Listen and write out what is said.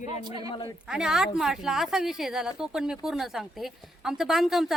आणि 8 मार्चला असा विषय झाला, तो पण मी पूर्ण सांगते. आमचं बांधकाम.